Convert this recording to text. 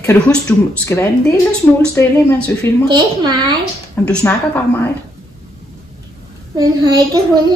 Kan du huske, du skal være en lille smule stille, mens vi filmer? Det er ikke mig. Jamen, du snakker bare meget. Men har ikke hun.